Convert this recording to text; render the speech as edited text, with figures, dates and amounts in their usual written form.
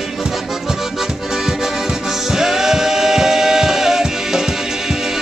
Sherry.